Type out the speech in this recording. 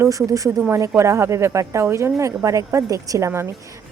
শুধু শুধু মনে করা হবে ব্যাপারটা, ওই জন্য একবার একবার দেখছিলাম আমি।